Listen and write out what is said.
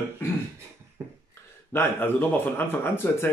Nein, also nochmal von Anfang an zu erzählen.